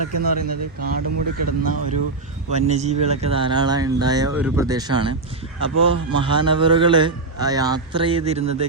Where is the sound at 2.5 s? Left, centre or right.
Centre.